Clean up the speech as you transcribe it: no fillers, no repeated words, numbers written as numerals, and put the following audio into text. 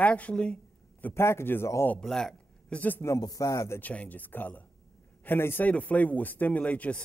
Actually, the packages are all black. It's just the number 5 that changes color. And they say the flavor will stimulate your